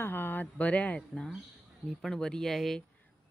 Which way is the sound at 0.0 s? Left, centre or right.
Left.